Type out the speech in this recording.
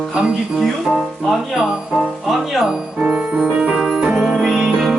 감기 기운? 아니야, 아니야. 보이는.